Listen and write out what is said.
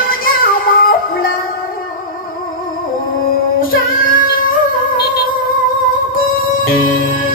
Nhau một lần sau.